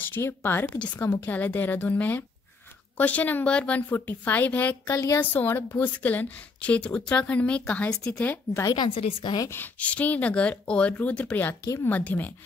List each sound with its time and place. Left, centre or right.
0.0 s a woman's voice: left
0.7 s a woman's voice: centre
4.9 s speech: left
5.2 s a woman's voice: left
8.6 s a woman's voice: left
9.8 s a woman's voice: centre